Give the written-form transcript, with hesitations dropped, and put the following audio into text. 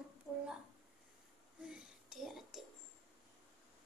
Pula. Adik, adik.